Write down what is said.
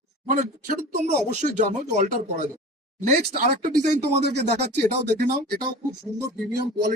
মানে সেটা তোমরা অবশ্যই জানো যে অল্টার করা যায়। নেক্সট আরেকটা ডিজাইন তোমাদেরকে দেখাচ্ছি, এটাও দেখে নাও, এটাও খুব সুন্দর প্রিমিয়াম কোয়ালিটি।